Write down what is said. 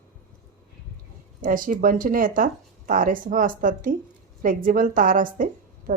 अशी बंचने येतात, तारेसह असतात, ती फ्लेक्झिबल तार असते. तर.